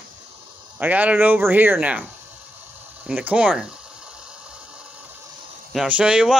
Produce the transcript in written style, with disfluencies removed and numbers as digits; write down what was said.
I got it over here now, in the corner. And I'll show you why.